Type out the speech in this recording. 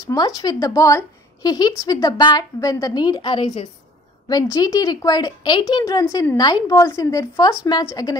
Much with the ball, he hits with the bat when the need arises. When GT required 18 runs in 9 balls in their first match against